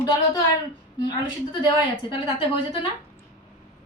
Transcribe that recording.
ডাল হতো আর আলু সিদ্ধ তো দেওয়াই আছে, তাহলে তাতে হয়ে যেত না?